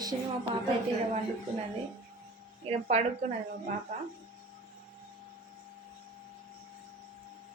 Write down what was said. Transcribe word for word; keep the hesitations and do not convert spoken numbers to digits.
మా పాప అయితే ఇక్కడ వండుకున్నది, ఇక్కడ పడుకున్నది మా పాప.